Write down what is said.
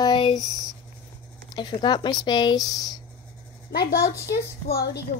Guys, I forgot my space. My boat's just floating.